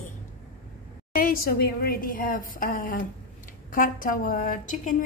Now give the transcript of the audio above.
Okay, so we already have cut our chicken.